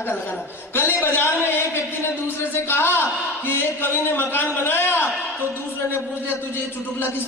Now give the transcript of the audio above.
लगाना। कल ही बाजार में एक व्यक्ति ने दूसरे से कहा कि एक कवि ने मकान बनाया, तो दूसरे ने पूछ लिया तुझे चुटकुला किस